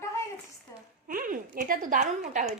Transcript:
এটা তো দারুণ মোটা হয়েছে।